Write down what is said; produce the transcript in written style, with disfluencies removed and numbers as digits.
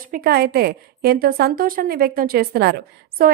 రష్మిక అయితే ఎంతో సంతోషాన్ని వ్యక్తం చేస్తున్నారు. సో.